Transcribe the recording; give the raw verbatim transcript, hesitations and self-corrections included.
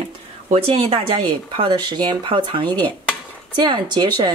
我建议大家也泡的时间泡长一点，这样节省。